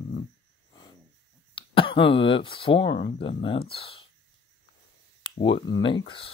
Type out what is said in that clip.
that formed, and that's what makes